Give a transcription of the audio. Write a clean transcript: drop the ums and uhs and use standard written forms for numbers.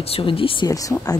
Sur 10 et elles sont à